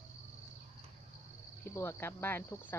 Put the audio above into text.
พี่บัวกลับบ้านทุกเสา